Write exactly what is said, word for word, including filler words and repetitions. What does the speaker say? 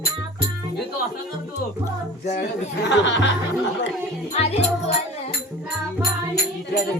हे तो असा करतो. अरे.